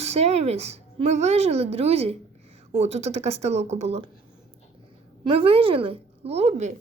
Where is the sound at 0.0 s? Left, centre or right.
Right.